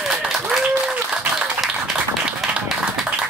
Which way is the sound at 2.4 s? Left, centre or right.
Centre.